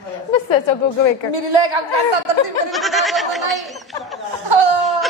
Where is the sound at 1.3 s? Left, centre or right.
Right.